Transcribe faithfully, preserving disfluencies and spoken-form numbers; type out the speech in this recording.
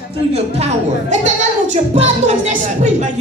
Through your power. Éternel mon Dieu, par ton esprit. By.